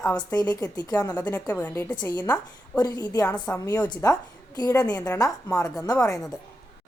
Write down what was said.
അവസ്ഥയിലേക്ക് എത്തിക്കുക എന്നുള്ളതിനൊക്കെ വേണ്ടിയിട്ട് ചെയ്യുന്ന ഒരു രീതിയാണ് സംയോജിത കീടനിയന്ത്രണ മാർഗം എന്ന് പറയുന്നത്.